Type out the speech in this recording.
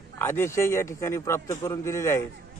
आदेशही या ठिकाणी प्राप्त करून दिलेले आहेत.